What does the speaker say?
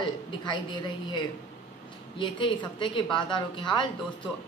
दिखाई दे रही है। ये थे इस हफ्ते के बाजारों के हाल। दोस्तों।